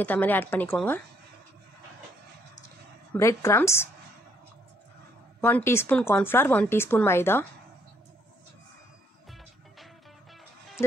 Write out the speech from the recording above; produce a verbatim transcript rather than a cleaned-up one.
ஏற்ற மாதிரி ஆட் பண்ணிக்கோங்க. Bread crumbs, one teaspoon cornflour, one teaspoon maida.